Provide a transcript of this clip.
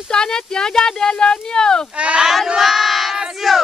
Sọ ní tiẹ̀ jáde lónìí o. Ẹnu á sí o.